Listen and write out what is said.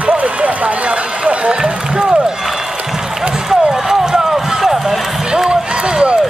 Point attempt by Nelson Triple is good. The score, Bulldogs 7, Bruins 0.